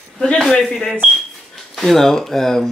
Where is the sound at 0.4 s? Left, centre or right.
Centre.